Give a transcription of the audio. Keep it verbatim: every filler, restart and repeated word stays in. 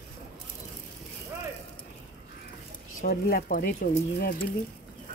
ସରିଲା ପରେ ତୋଳିବି ଭାବିଲି।